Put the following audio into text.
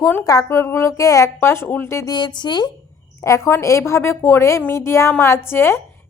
এখন কাঁকরোলগুলোকে এক পাশ উল্টে দিয়েছি। এখন এইভাবে করে মিডিয়াম আঁচে।